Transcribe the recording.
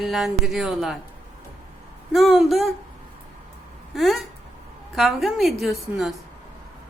Değerlendiriyorlar. Ne oldu? Hı? Kavga mı ediyorsunuz?